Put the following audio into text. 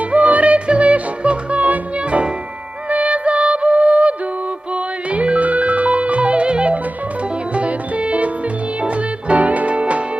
Говорить лиш кохання, не забуду повік. Сніг летить, сніг летить.